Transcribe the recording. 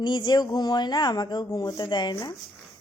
নিজেও ঘুমোয় না, আমাকেও ঘুমোতে দেয় না।